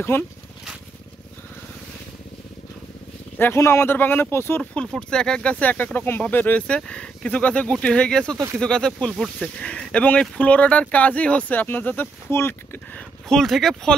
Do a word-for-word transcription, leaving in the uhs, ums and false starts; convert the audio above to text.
দেখুন এখনও আমাদের বাগানে প্রচুর ফুল ফুটছে, এক এক গাছে এক এক রকমভাবে রয়েছে, কিছু গাছে গুটি হয়ে গিয়েছে তো কিছু গাছে ফুল ফুটছে। এবং এই ফ্লোরাডার কাজই হচ্ছে আপনার যাতে ফুল ফুল থেকে ফল।